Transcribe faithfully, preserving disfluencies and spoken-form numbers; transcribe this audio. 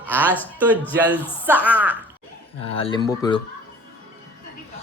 आज तो जलसा. हा, लिंबू पिळू.